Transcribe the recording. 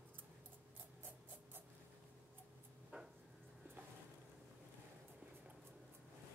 (no speech)